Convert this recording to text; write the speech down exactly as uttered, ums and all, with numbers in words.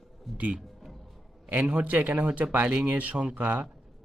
D. N হচ্ছে এখানে হচ্ছে পাইলিংয়ের সংখ্যা।